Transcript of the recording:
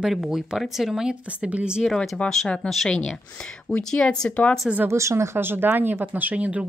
Борьбу. И по рыцарю монет это стабилизировать ваши отношения. Уйти от ситуации завышенных ожиданий в отношении друг